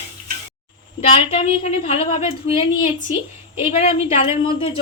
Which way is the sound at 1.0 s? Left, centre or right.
Left.